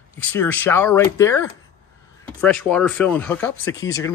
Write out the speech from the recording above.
Exterior shower right there. Fresh water fill and hookups. The keys are going to